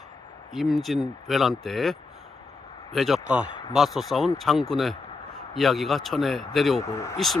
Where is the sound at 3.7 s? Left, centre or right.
Centre.